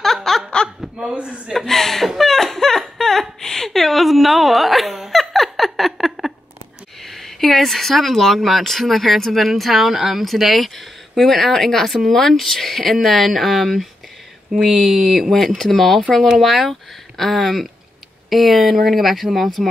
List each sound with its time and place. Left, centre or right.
0.0 s laughter: centre
0.9 s speech: right
1.7 s chuckle: centre
3.0 s a sound: centre
7.0 s speech: centre